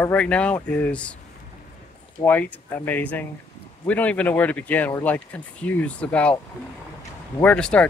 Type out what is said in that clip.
Right now is quite amazing. We don't even know where to begin. We're like confused about where to start.